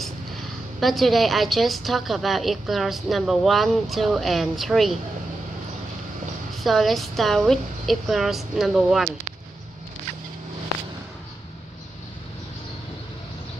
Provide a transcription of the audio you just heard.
But today I just talk about if clause number 1, 2, and 3. So let's start with if clause number 1.